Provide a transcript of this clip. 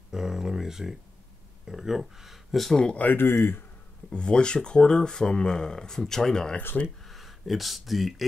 Let me see. There we go. This little Aidui voice recorder from China, actually. It's the